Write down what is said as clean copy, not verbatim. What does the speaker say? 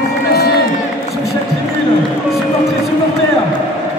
Remercier sur chaque tribune, supporters, supporters.